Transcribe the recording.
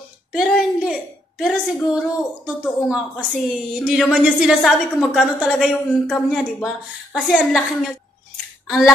Pero hindi, pero siguro totoo nga kasi hindi naman niya sinasabi kung magkano talaga yung income niya, di ba? Kasi ang laki niya, ang